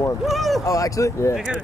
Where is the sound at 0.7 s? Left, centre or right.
Left.